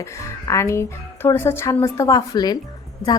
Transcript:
आणि थोडंसं छान मस्त वाफलेल.